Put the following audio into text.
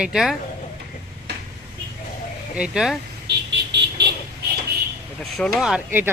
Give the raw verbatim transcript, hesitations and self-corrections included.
এইটা এইটা এটা ষোলো আর এটা।